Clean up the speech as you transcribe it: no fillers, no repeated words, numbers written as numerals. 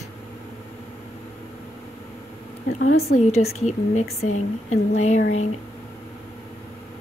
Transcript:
And honestly, you just keep mixing and layering.